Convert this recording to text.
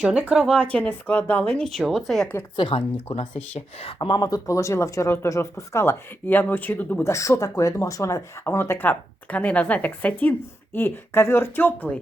Що, не кроваті не складали, нічого. Оце як циганник у нас іще. А мама тут положила вчора, теж розпускала, і я ночі йду, думаю, да що таке? Я думала, що вона, а воно така тканина, знаєте, як сатін, і ковер теплий.